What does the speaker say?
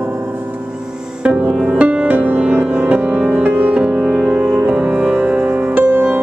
(no speech)